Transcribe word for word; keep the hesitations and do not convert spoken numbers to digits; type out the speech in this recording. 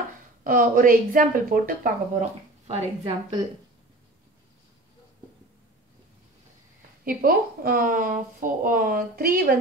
ஒரு எக்ஸாம்பிள் போட்டு பார்க்க போகிறோம். ஃபார் எக்ஸாம்பிள் இப்போது ஃபோ த்ரீ வந்து.